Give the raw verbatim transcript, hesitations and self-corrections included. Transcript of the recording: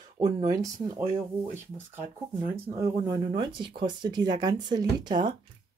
Und neunzehn Euro, ich muss gerade gucken, neunzehn Euro neunundneunzig kostet dieser ganze Liter.